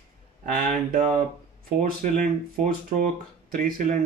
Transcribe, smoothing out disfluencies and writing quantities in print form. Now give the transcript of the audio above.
And 4 stroke, 3 cylinder.